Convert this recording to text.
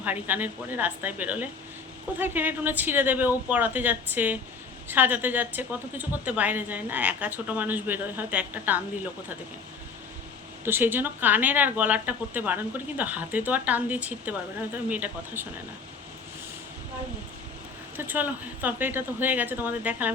ভারী কানের পরে রাস্তায় বেরোলে কোথায় টেনে টুনে ছিঁড়ে দেবে। ও পড়াতে যাচ্ছে, সাজাতে যাচ্ছে, কত কিছু করতে বাইরে যায় না, একা ছোটো মানুষ বেরোয়, হয়তো একটা টান দিল কোথা থেকে। তো সেই জন্য কানের আর গলারটা পরতে বারণ করি, কিন্তু হাতে তো আর টান দিয়ে ছিঁড়তে পারবে না, হয়তো মেয়েটা কথা শোনে না। তো চলো, তরকারিটা তো হয়ে গেছে, তোমাদের দেখালাম।